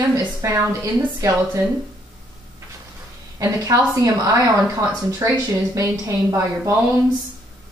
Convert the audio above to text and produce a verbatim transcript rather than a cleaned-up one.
Is found in the skeleton, and the calcium ion concentration is maintained by your bones.